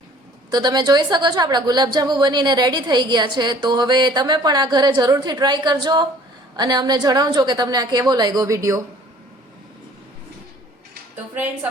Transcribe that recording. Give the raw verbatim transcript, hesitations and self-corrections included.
તો તમે જોઈ શકો છો, આપણા ગુલાબજાંબુ બનીને રેડી થઈ ગયા છે. તો હવે તમે પણ આ ઘરે જરૂરથી ટ્રાય કરજો અને અમને જણાવજો કે તમને આ કેવો લાગ્યો વિડીયો. તો ફ્રેન્ડ્સ.